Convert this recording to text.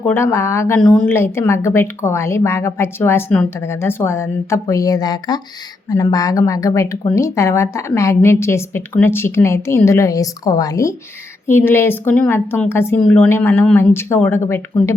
కూడా బాగా నూనెలో అయితే మగ్గబెట్టుకోవాలి. బాగా పచ్చివాసన ఉంటుంది కదా, సో అదంతా పోయేదాకా మనం బాగా మగ్గబెట్టుకుని తర్వాత మ్యాగ్నేట్ చేసి పెట్టుకున్న చికెన్ అయితే ఇందులో వేసుకోవాలి. ఇందులో వేసుకుని మొత్తం ఇంకా సిమ్లోనే మనం మంచిగా ఉడకబెట్టుకుంటే.